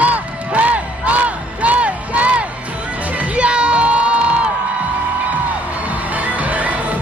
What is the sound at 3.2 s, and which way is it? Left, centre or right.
Crowd, right.